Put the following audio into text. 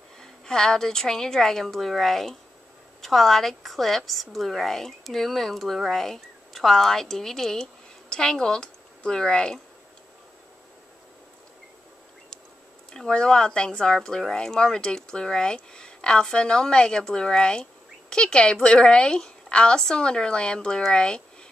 How to Train Your Dragon Blu-ray, Twilight Eclipse Blu-ray, New Moon Blu-ray, Twilight DVD, Tangled Blu-ray, Where the Wild Things Are Blu-ray, Marmaduke Blu-ray, Alpha and Omega Blu-ray, Kike Blu-ray, Alice in Wonderland Blu-ray,